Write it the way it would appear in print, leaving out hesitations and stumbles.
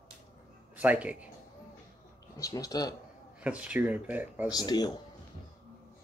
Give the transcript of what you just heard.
Psychic. That's messed up. That's what you're gonna pick, wasn't it? Steel.